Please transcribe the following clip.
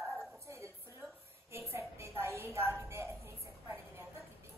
ಅದಕ್ಕೆ ಮುಂಚೆ ಇದು ಫುಲ್ಲು ಹೇಗೆ ಸೆಟ್ ಇದೆ, ಹೇಗಾಗಿದೆ, ಹೇಗೆ ಸೆಟ್ ಮಾಡಿದ್ದೀನಿ ಅಂತ ಕ್ಲಿಪ್ಪಿಂಗ್.